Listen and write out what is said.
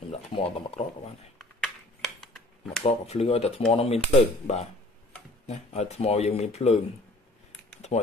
ខ្ញុំដាក់ថ្មតែមួយគ្រាប់ក៏បានមួយគ្រាប់ក៏ភ្លឺឲ្យតែថ្មនោះមានភ្លើងបាទណាឲ្យថ្មយើងមានភ្លើង។